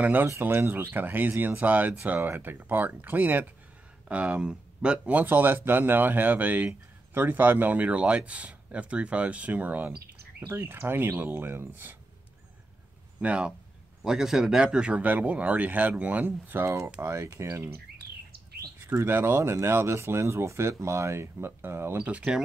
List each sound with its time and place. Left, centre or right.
0.0 s speech: right
4.1 s speech: centre
5.2 s speech: right
13.2 s speech: centre
14.0 s speech: centre; by 16.6 s right
16.6 s speech: right
18.9 s speech: right
21.9 s speech: centre